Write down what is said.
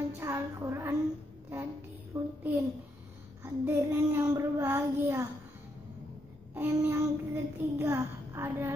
Baca Al-Quran jadi rutin. Hadirin yang berbahagia, M yang ketiga adalah.